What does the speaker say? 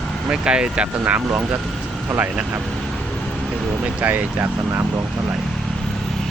ไม่ไกลจากสนามหลวงก็เท่าไหร่นะครับ ไม่รู้ไม่ไกลจากสนามหลวงเท่าไหร่